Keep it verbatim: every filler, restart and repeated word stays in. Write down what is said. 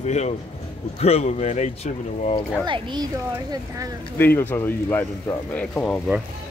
Yo, with Christmas, man, they tripping in Walmart. I like these drawers. Then you gonna tell me you like them drop, man. Come on, bro.